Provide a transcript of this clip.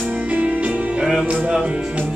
And without exemption.